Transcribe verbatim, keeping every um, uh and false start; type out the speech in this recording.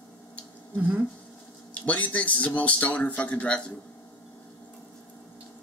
Mm-hmm. What do you think is the most stoner fucking drive-through?